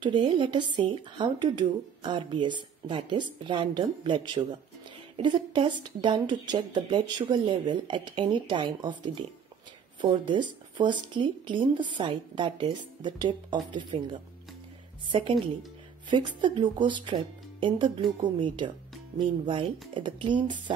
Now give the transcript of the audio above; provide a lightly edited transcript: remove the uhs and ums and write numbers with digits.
Today let us see how to do RBS, that is random blood sugar. It is a test done to check the blood sugar level at any time of the day. For this, firstly clean the site, that is the tip of the finger. Secondly, fix the glucose strip in the glucometer. Meanwhile, at the clean site,